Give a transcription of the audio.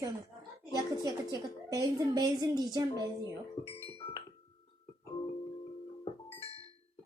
Kömür. Yakıt yakıt yakıt. Benzin benzin diyeceğim, benzin yok.